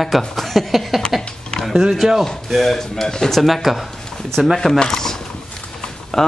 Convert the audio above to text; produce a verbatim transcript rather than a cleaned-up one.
Mecca. Isn't it, Joe? Yeah, it's a mess. It's a mecca. It's a mecca mess.